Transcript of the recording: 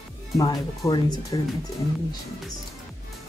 My recordings and turn them into animations.